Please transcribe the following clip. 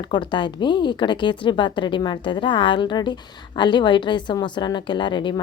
ಕೊಡ್ತಾ ಇದ್ವಿ. ಈ ಕಡೆ ಕೇಸರಿ ಬಾತ್ ರೆಡಿ ಮಾಡ್ತಾಯಿದ್ರೆ. ಆಲ್ರೆಡಿ ಅಲ್ಲಿ ವೈಟ್ ರೈಸು, ಮೊಸರನ್ನಕ್ಕೆಲ್ಲ ರೆಡಿ.